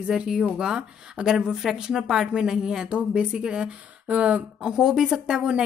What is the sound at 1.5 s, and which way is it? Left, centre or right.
Speech, centre.